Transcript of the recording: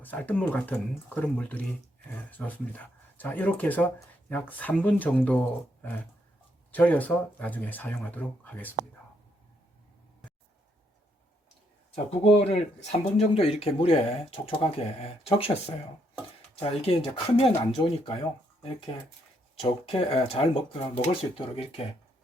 쌀뜨물 같은 그런 물들이 좋습니다. 자, 이렇게 해서 약 3분 정도 절여서 나중에 사용하도록 하겠습니다. 자, 북어를 3분 정도 이렇게 물에 촉촉하게 적셨어요. 자, 이게 이제 크면 안 좋으니까요. 이렇게 좋게 잘 먹을 수 있도록 이렇게.